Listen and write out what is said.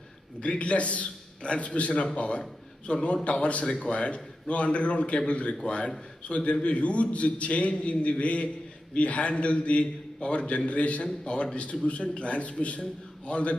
Gridless transmission of power, so no towers required, no underground cables required. So there will be a huge change in the way we handle the power generation, power distribution, transmission, all that.